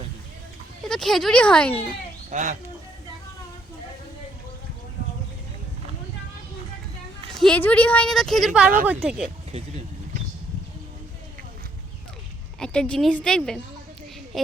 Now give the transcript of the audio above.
এ তো খেজুরই হয়নি। হ্যাঁ। খেজুরই হয়নি তো খেজুর পারবো থেকে? খেজুরি। একটা জিনিস দেখবেন।